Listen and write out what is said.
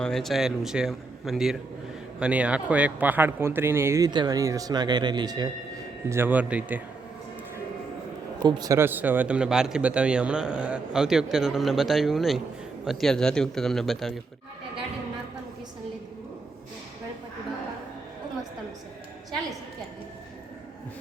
વેચાયેલું છે મંદિર અને આખો એક પહાડ કોતરીને એવી રીતે એની રચના કરેલી છે જબર રીતે, ખૂબ સરસ છે. હવે તમને બહારથી બતાવીએ હમણાં, આવતી વખતે તો તમને બતાવ્યું નહીં, અત્યારે જાતી વખતે તમને બતાવીએ. માટે ગાડીમાં નાખવાનું કિશન લીધું ગણપતિ બાપાનું, બહુ મસ્તનું છે, 40 રૂપિયા લીધું.